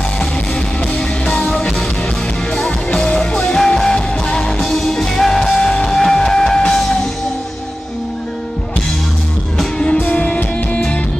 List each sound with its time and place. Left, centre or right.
0.9 s music: centre
9.9 s music: left